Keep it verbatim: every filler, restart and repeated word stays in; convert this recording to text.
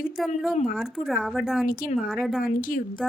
జీవితంలో మార్పు రావడానికి, మారడానికి యుద్ధాలు.